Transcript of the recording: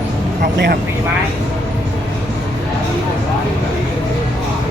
ครับนี่ครับ สี่ไม้